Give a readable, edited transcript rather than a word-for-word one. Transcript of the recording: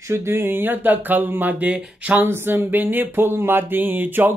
Şu dünyada kalmadı, şansım beni bulmadı. Çok.